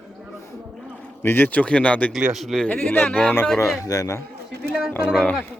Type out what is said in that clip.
নিজের চোখে না দেখলে আসলে এগুলো বর্ণনা করা যায় না। আমরা।